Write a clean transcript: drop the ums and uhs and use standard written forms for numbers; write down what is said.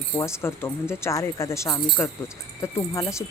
उपवास करतो, म्हणजे 4 एकादशा आम्ही करतोच. तर तुम्हाला सुद्धा.